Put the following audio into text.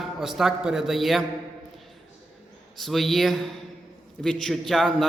Ось так передає свої відчуття.